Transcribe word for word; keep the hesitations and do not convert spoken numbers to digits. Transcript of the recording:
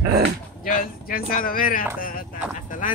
Yo, yo solo ver hasta, hasta, hasta la.